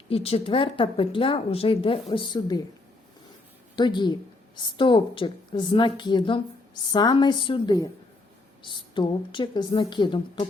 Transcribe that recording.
І четверта петля вже йде ось сюди. Тоді стовпчик з накидом саме сюди. Стовпчик з накидом.